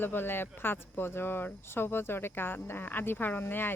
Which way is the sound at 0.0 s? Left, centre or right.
Left.